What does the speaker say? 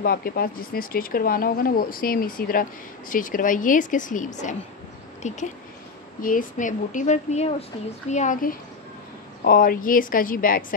आपके पास जिसने स्टिच करवाना होगा ना वो सेम इसी तरह स्टिच करवाए। ये इसके स्लीव्स हैं, ठीक है। ये इसमें बूटी वर्क भी है और स्लीव्स भी है आगे। और ये इसका जी बैक साइड।